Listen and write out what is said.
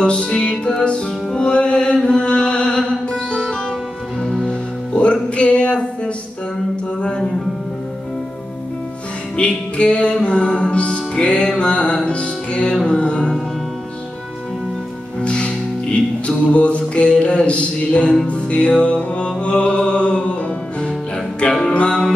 Cositas buenas, ¿por qué haces tanto daño? Y quemas, quemas, quemas. Y tu voz que era el silencio, la calma.